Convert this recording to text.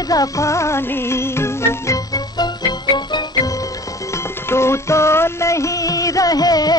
फानी, तू तो नहीं रहे।